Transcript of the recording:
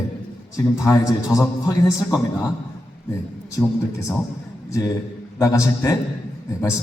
지금 다 이제 좌석 확인했을 겁니다. 네, 직원분들께서 이제 나가실 때 네, 말씀.